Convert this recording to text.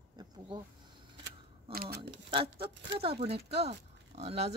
예쁘고 따뜻하다 보니까 낮에.